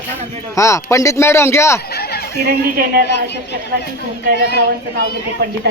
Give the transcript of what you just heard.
हां, पंडित मॅडम घ्या. तिरंगी झेंड्याला अशोक चक्राची खून कैलासरावांचं नाव घेते पंडित.